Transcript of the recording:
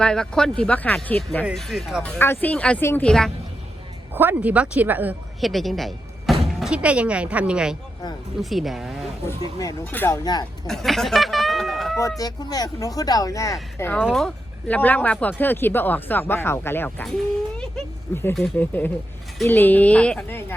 ว่าคนที่บ่คาดคิดนะ เอ้ยสิครับ เอาสิ่งที่ว่า คนที่บ่คิดว่าเออเฮ็ดได้จังไดคิดได้ยังไงทำยังไง จังซี่นะ โปรเจกต์แม่หนูคือเดายาก โปรเจกต์คุณแม่หนูคือเดายาก เอารับรองว่าพวกเธอคิดบ่ออกซอกบ่เข้ากันแล้วกัน อีหลี คะแนน